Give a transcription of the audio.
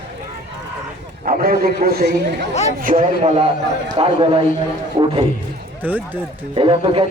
আমরাও দেখবো সেই জয়ের মালা কার গলায় ওঠে। এই অপেক্ষায়।